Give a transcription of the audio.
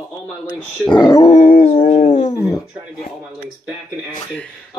All my links should be in the description of this video. I'm trying to get all my links back in action.